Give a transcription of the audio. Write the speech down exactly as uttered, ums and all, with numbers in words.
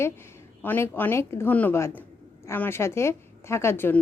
অনেক অনেক ধন্যবাদ আমার সাথে থাকার জন্য।